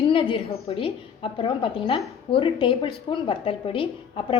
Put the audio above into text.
சின்ன ஜீரகப்பொடி, அப்புறம் பார்த்திங்கன்னா 1 டேபிள் ஸ்பூன் வத்தல் பொடி, அப்புறம்.